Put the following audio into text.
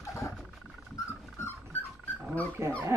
Okay.